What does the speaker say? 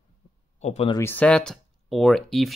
Open reset, or if